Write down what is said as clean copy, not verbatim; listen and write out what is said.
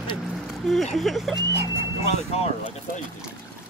Go by the car, like I tell you to.